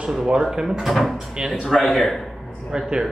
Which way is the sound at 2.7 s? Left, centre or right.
Centre.